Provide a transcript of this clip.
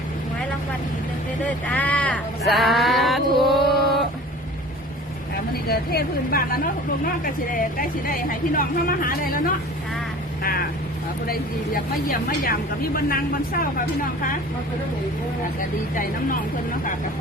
หวยรางวัลที่หนึ่งได้เลยจ้า สาธุ ค่ะมันนี้ก็เทพื้นบ้านแล้วเนาะลูกเนาะก็สิได้ใกล้สิได้ให้พี่น้องเข้ามาหาได้แล้วเนาะ จ้า ค่ะผู้ใดที่อยากมาเยี่ยมมายามก็มีบนนางบนเศร้าค่ะพี่น้องค่ะ ค่ะก็ดีใจน้ำน้องเพิ่นเนาะค่ะก็ข